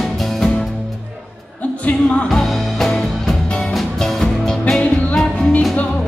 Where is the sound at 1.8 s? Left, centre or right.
Left.